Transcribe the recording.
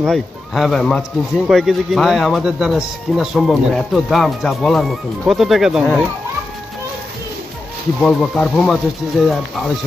ভাই? হ্যাঁ ভাই, মাছ কিনছি। কয় কেজি কিনলেন? ভাই আমাদের দ্বারা কিনা সম্ভব না, এত দাম যা বলার মতন না। কত টাকা দাম ভাই? কি বলবো, কার্পো মাছ হচ্ছে যে 250।